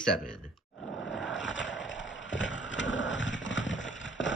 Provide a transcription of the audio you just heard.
Seven.